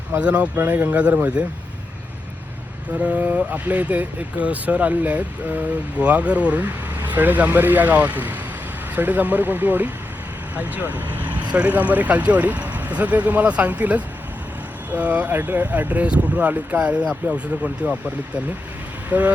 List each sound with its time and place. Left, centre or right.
0.2 s speech: centre
2.9 s speech: centre
19.1 s speech: centre